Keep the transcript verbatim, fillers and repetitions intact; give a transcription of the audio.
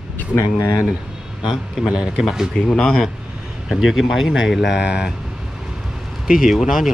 Chức năng này. Đó, cái này là cái mạch điều khiển của nó ha. Hình như cái máy này là ký hiệu của nó như.